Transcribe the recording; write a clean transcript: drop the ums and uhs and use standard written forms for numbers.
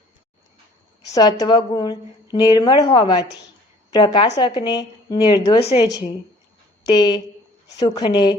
સત્વગુણ નિર્મળ હોવાથી પ્રકાશકને નિર્દોષ છે. તે સુખને.